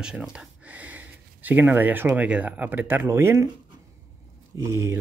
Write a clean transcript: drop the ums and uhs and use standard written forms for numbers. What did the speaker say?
Se nota. Así que nada, ya solo me queda apretarlo bien y